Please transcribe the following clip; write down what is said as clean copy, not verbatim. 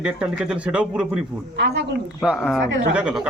ডেটটা লিখেছিল সেটাও পুরোপুরি ভুল। না, বোঝা গেল।